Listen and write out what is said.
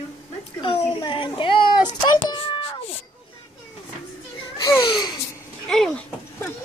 Oh my gosh, thank you! Anyway.